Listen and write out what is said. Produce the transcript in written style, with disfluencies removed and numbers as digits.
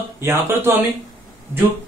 यहाँ पर तो हमें जो